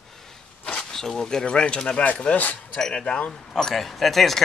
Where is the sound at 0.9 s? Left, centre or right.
Centre.